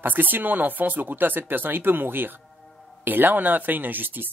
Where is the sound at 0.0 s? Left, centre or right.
Right.